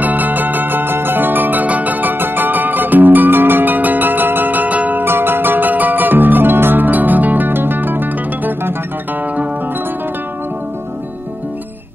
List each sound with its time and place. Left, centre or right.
0.0 s music: right
5.0 s music: right